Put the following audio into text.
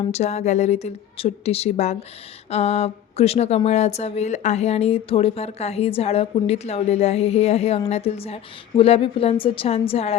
आमच्या गॅलरीतील छोटीशी बाग. कृष्णकमळाचा वेल आहे आणि थोडेफार काही झाडं कुंडीत लावलेले आहे. हे आहे अंगणातील झाड. गुलाबी फुलांचं छान झाड.